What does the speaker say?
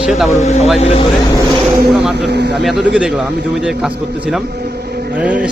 তারপর ওকে সবাই মিলে ধরে পুরো মারধর করছে। আমি এতটুকু দেখলাম, আমি জমিতে কাজ করতেছিলাম। মানে।